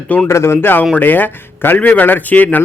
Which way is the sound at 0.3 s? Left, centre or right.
Left.